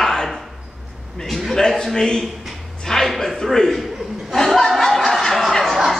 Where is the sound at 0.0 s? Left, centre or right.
Centre.